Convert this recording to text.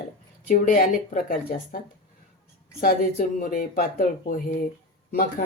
चिवडे अनेक प्रकारचे असतात. साधे चुरमुरे, पातळ पोहे, मखाणे.